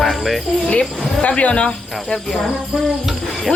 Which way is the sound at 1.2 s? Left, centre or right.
Left.